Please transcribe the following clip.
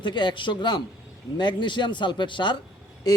থেকে 100 গ্রাম magnesium sulphate সার।